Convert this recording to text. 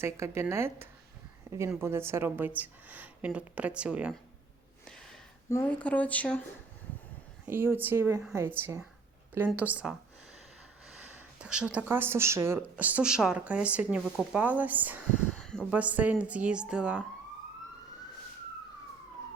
Цей кабінет, він буде це робити. Він тут працює. Ну і, коротше, і оці плінтуса. Так що така сушарка. Я сьогодні викупалась, в басейн з'їздила.